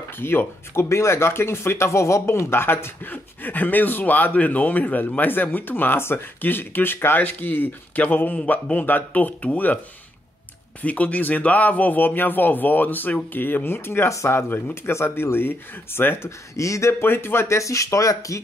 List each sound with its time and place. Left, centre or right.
0.2 s speech: left
0.8 s a man's voice: left
10.8 s a man's voice: left
14.1 s speech: left
16.5 s speech: left
17.0 s speech: left